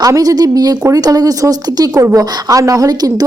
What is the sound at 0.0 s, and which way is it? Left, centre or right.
Speech, right.